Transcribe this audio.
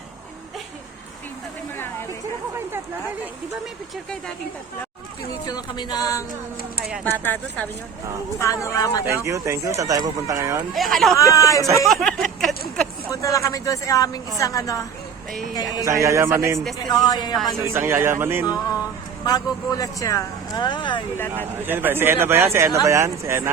Picture ko kayong tatlo. Dali. Di ba may picture kayo dating tatlo? Pinicture kami ng bata doon, sabi niyo, panorama daw. Thank you, thank you. Saan tayo pupunta ngayon? Ay, wait. Punta na kami doon sa aming isang ano. Isang yayamanin. Oo, yayamanin. Sa isang yayamanin. Oo. Magugulat siya. Ay. Sino ba? Si Ena ba yan? Si Ena ba yan? Si Ena?